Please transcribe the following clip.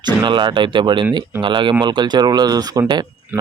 చిన్న లాట్ అయితే పడింది. అలాగే మొలకల చెరువులో చూసుకుంటే.